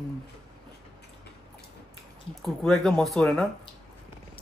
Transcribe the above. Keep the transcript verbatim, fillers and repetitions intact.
कुरकुरा एकदम मस्त हो रहा है ना।